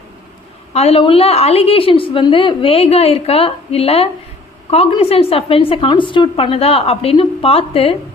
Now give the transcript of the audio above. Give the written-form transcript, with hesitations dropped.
அதில் உள்ள அலிகேஷன்ஸ் வந்து வேகா இருக்கா இல்லை காக்னிசன்ஸ் அஃபென்ஸை கான்ஸ்டியூட் பண்ணுதா அப்படின்னு பார்த்து.